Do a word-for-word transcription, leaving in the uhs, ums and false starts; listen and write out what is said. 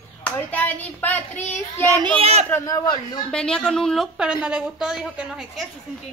Ahorita vení Patricia venía, con otro nuevo look. Venía con un look, pero no le gustó, dijo que no sé qué, se sintió.